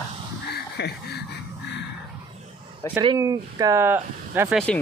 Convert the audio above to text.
Sering ke refreshing.